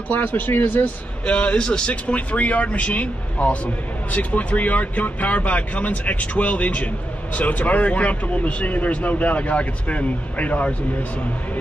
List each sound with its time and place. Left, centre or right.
0.1 s speech: left
1.2 s a man's voice: left